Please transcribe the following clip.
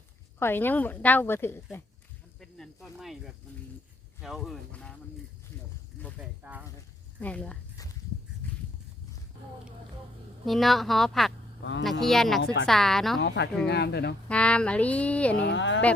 ข่อยยังบ่เดาบ่ถือเลย มันเป็นนั่นต้นไม้แบบมันแถวอื่นพุ่นนะ มันแบบบ่แปลกตาเฮาเลย แม่นบ่ นี่เนาะหอพักนักเรียนนักศึกษาเนาะ หอพักคืองามแท้เนาะ งามอะลีอันนี้แบบ